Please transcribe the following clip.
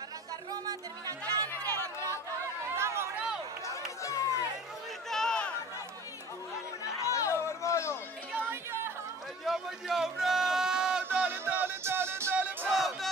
Arranca Roma, termina Clan, 3. ¡Vamos, bro! ¡Yo, hermano! ¡Yo, yo! ¡Yo, yo, bro! ¡Dale, dale, dale, dale, bro!